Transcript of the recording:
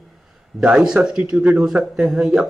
die substituted हो सकते हैं या